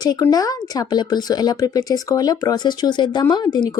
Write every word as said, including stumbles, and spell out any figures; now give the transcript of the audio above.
చేయకుండా చేపల పులుసు ఎలా ప్రిపేర్ చేసుకోవాలో ప్రాసెస్ చూసేద్దామా. దీనికి.